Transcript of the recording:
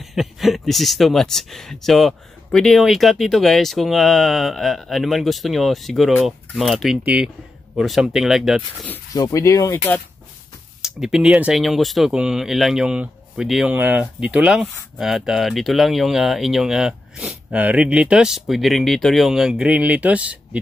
This is too much. So, pwede yung i-cut dito, guys, kung ano man gusto nyo, siguro mga 20 or something like that. So, pwede yung i-cut. Depende yan sa inyong gusto kung ilan yung pwede yung dito lang at dito lang yung inyong red lettuce. Pwede rin dito yung green lettuce.